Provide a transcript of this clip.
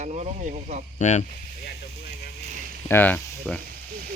มาลงนี่หกสอบ แม่น เออ